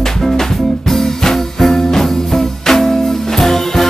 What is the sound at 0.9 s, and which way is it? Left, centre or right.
Music, centre.